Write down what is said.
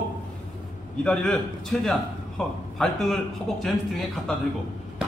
이 다리를 최대한 발등을 허벅지 햄스트링에 갖다 대고.